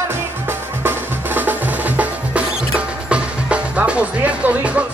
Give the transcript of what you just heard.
Vamos viendo, dijo el